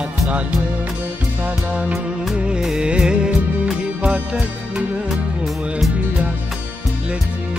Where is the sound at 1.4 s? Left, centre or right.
Right.